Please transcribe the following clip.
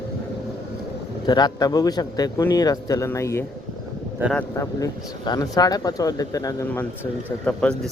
तर आत्ता बघू शकताय, कुणी रस्त्याला नाही आहे. तर आत्ता आपले, कारण 5:30 वाजले, तर अजून माणसांचा तपास दिसत.